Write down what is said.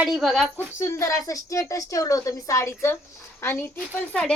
साडी बघा, खूप सुंदर असं स्टेटस ठेवलं होतं मी साडीचं आणि ती पण साडी.